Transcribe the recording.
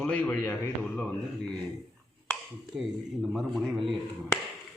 துளை வழியாக இது உள்ளே வந்து இப்படி விட்டு இந்த மறுமுனையை வெளியே எடுத்துக்கிறேன்.